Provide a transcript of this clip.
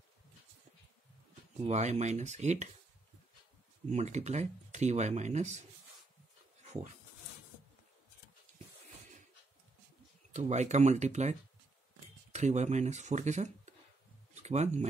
Y minus 8 multiply 3y minus 4। तो y का multiply 3y minus 4 के साथ, उसके बाद।